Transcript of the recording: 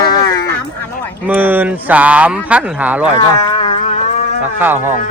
3,500 13,500เนาะ ราคาห้อง